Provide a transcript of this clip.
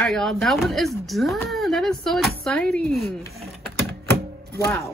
All right, y'all, that one is done. That is so exciting. Wow.